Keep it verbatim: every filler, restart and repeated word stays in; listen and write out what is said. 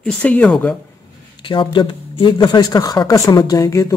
इससे ये होगा कि आप जब एक दफ़ा इसका खाका समझ जाएंगे तो।